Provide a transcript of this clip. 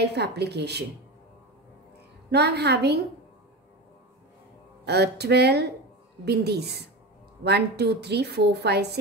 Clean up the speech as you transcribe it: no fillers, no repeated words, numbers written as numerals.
Application. Now I am having 12 bindis. 1, 2, 3, 4, 5, 6.